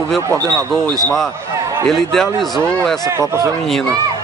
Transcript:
O meu coordenador, o Ismar, ele idealizou essa Copa Feminina.